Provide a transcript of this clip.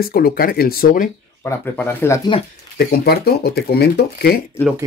Es colocar el sobre para preparar gelatina. Te comparto o te comento que lo que